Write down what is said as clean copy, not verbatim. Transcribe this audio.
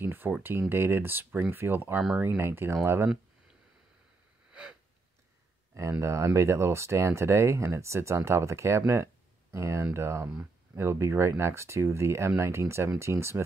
1914 dated Springfield Armory, 1911. And I made that little stand today, and it sits on top of the cabinet, and it'll be right next to the M1917 Smith.